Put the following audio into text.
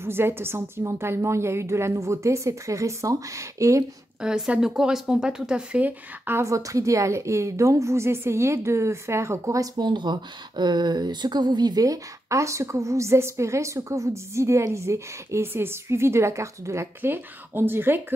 Vous êtes sentimentalement, il y a eu de la nouveauté, c'est très récent et ça ne correspond pas tout à fait à votre idéal. Et donc, vous essayez de faire correspondre ce que vous vivez à ce que vous espérez, ce que vous idéalisez. Et c'est suivi de la carte de la clé. On dirait que